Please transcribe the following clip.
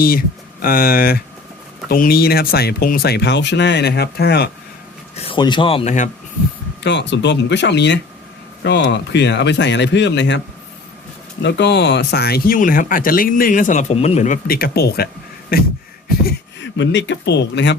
ตรงนี้นะครับ ใส่พงใส่เพาชได้นะครับ ถ้า คนชอบนะครับ ก็ส่วนตัวผมก็ชอบนี้นะ ก็เผื่อเอาไปใส่อะไรเพิ่มนะครับ แล้วก็สายหิ้วนะครับ อาจจะเล็กนึงนะสำหรับผมมันเหมือนแบบเด็กกระโปกอะ เหมือนเด็กกระโปกนะครับ